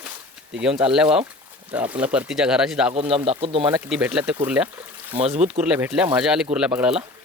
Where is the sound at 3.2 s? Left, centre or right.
Right.